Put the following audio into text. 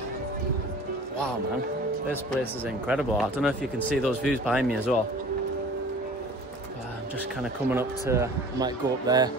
Wow, man, this place is incredible. I don't know if you can see those views behind me as well. I'm just kind of coming up to, I might go up there.